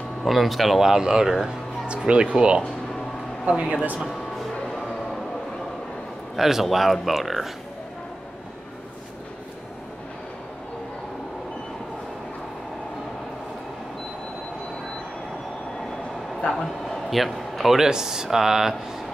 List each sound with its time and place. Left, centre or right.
0.2 s speech: centre; by 3.8 s right
6.3 s speech: centre
16.9 s a sound: centre
17.7 s speech: centre